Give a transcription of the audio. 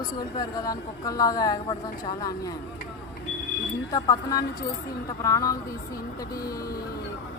ఉసిగొల్పారు కదా అని కుక్కల్లాగా ఎగబడతాం చాలా అన్యాయం. ఇంత పతనాన్ని చేసి, ఇంత ప్రాణాలు తీసి, ఇంతటి